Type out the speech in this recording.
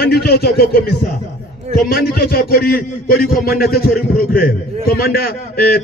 Di tlo tswa ko commissar. Command tlo tswa ko di commander tse tshwereng program. Commander.